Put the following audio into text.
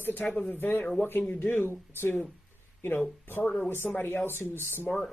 The type of event, or what can you do to, partner with somebody else who's smart?